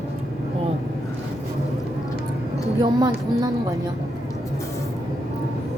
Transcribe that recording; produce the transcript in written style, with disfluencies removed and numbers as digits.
어. 우리 엄마한테 혼나는 거 아니야?